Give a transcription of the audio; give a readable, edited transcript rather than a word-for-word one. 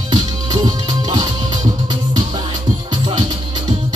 Goodbye. Bye. Bye.